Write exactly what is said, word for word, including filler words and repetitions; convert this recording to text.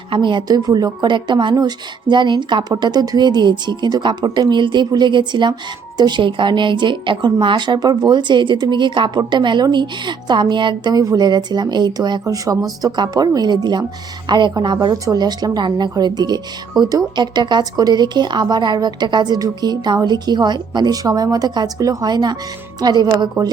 আমি এতই ভুলক্কর একটা মানুষ, জানেন, কাপড়টা তো ধুয়ে দিয়েছি কিন্তু কাপড়টা মেলতেই ভুলে গেছিলাম। তো সেই কারণে এই যে এখন মা আসার পর বলছে যে তুমি কি কাপড়টা মেলোনি? তো আমি একদমই ভুলে গেছিলাম। এই তো এখন সমস্ত কাপড় মেলে দিলাম। আর এখন আবারও চলে আসলাম রান্নাঘরের দিকে। ওই তো একটা কাজ করে রেখে আবার আরও একটা কাজে ঢুকি, না হলে কি হয় মানে সময় মতো কাজগুলো হয় না। আর এভাবে করলে।